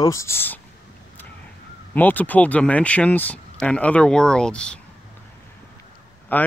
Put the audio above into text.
Ghosts, multiple dimensions, and other worlds. I